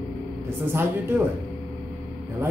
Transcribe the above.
This is how you do it.